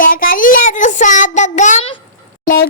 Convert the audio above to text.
എല്ലാവർക്കും സ്വാഗതം.